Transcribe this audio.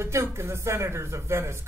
The Duke and the Senators of Venice.